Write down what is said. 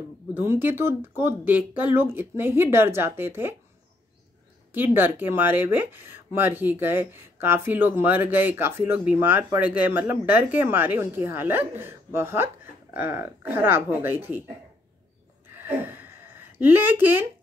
धूमकेतु को देखकर लोग इतने ही डर जाते थे कि डर के मारे वे मर ही गए। काफ़ी लोग मर गए, काफ़ी लोग बीमार पड़ गए, मतलब डर के मारे उनकी हालत बहुत ख़राब हो गई थी। लेकिन